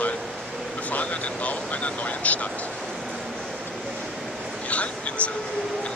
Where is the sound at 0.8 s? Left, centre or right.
Left.